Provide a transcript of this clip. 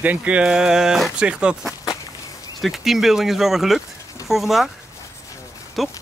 Ik denk op zich dat een stukje teambuilding is wel weer gelukt voor vandaag. Toch?